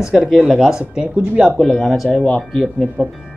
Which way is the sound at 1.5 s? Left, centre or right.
Centre.